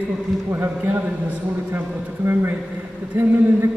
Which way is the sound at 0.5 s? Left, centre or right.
Right.